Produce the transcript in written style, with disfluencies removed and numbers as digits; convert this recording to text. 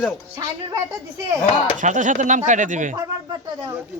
শাইনুর ভাইটা দিছে। সাথে সাথে নাম কাটে দিবে। ফরওয়ার্ড বারটা দাও।